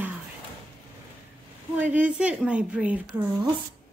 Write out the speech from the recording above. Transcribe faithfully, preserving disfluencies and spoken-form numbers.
What is it, my brave girls?